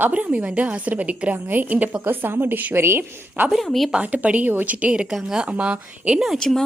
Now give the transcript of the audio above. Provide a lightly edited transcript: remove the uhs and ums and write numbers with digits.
அபிராமி வந்து ஆசீர்வதிக்கிறாங்க. இந்த பக்கம் சாமுண்டீஸ்வரி அபிராமியை பாட்டுப்படி யோசிச்சுட்டே இருக்காங்க. அம்மா என்ன ஆச்சுமா?